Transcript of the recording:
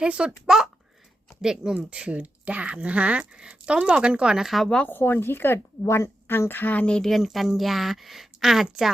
ให้สุดเปาะ เด็กหนุ่มถือดาบนะคะต้องบอกกันก่อนนะคะว่าคนที่เกิดวันอังคารในเดือนกันยา อาจจะ